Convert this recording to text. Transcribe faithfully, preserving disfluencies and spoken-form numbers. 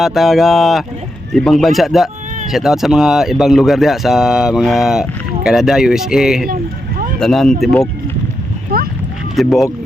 Taga ibang bansa da. Shout out sa mga ibang lugar da, sa mga Canada, U S A, tanan tibok. Tibok.